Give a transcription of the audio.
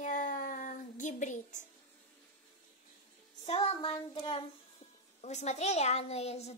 Гибрид. Саламандра. Вы смотрели Анну из